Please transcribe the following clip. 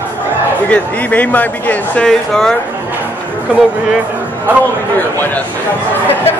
He might be getting tased, all right? Come over here. I don't want to be near your white ass.